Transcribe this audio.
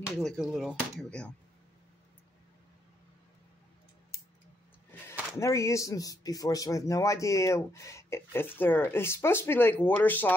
Need like a little, here we go. I've never used them before, so I have no idea if they're, it's supposed to be like water soluble.